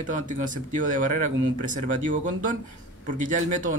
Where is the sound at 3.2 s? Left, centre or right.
Right.